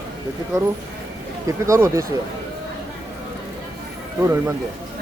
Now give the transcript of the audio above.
계피가루? 계피가루 어디 있어요? 그건 얼만데?